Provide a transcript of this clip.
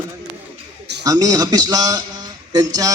आम्ही ऑफिसला त्यांच्या.